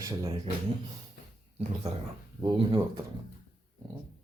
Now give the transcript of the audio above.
എല്ലാം കഴിഞ്ഞ് പുറത്തിറങ്ങാം, ഭൂമിന് പുറത്തിറങ്ങാം.